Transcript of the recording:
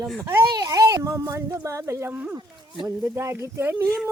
మందు బాబలం, మందు తాగితే మేము.